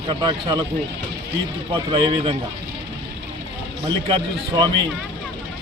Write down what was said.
కటాక్షాలకు తీర్థపాత్రలు అయ్యే విధంగా మల్లికార్జున స్వామి.